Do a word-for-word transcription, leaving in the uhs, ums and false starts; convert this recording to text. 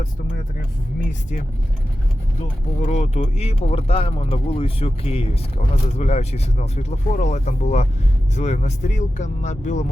сто метрів в місті до повороту і повертаємо на вулицю Київська. У нас дозволяючий сигнал світлофору, але там була зелена стрілка на білому.